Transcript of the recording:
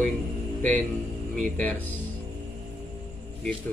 10 meters. Dito.